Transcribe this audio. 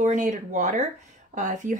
Chlorinated water. If you